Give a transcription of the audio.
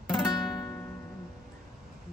(no speech)